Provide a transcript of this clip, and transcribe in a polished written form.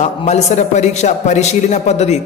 മത്സര പരീക്ഷ പരിശീലന പദ്ധതി.